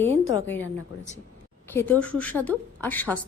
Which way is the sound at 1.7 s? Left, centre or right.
Centre.